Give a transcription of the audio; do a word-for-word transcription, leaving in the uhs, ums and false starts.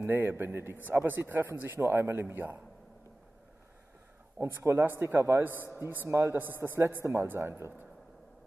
Nähe Benedikts, aber sie treffen sich nur einmal im Jahr. Und Scholastica weiß diesmal, dass es das letzte Mal sein wird.